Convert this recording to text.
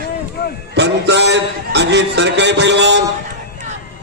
पंचायत अजित सरकाई पैलवान.